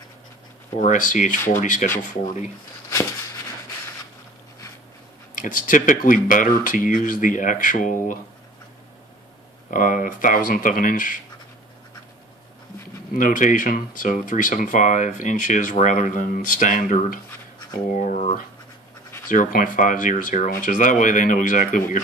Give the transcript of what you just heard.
or SCH 40 Schedule 40. It's typically better to use the actual thousandth of an inch notation, so 375 inches rather than standard or 0.500 inches. That way they know exactly what you're